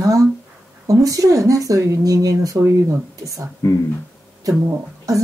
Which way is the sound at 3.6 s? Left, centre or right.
Left.